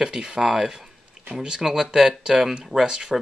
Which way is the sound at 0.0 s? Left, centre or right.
Centre.